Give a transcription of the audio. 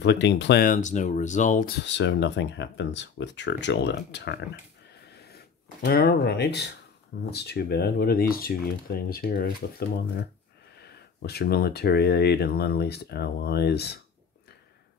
Conflicting plans, no result, so nothing happens with Churchill that turn. All right, that's too bad. What are these two things here? I left them on there. Western Military Aid and Lend-Lease Allies.